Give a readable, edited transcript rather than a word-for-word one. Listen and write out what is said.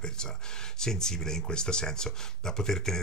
Persona sensibile in questo senso da poter tenere.